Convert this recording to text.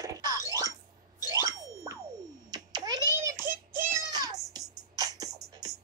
My name is Caleb.